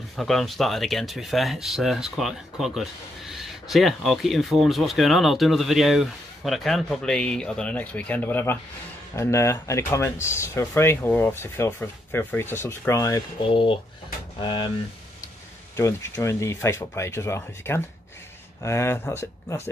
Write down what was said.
I'm glad I'm started again, to be fair. It's quite, quite good. So yeah, I'll keep you informed as what's going on. I'll do another video when I can, probably, I don't know, next weekend or whatever. And any comments, feel free, or obviously feel free to subscribe or join the Facebook page as well if you can. That's it. That's it.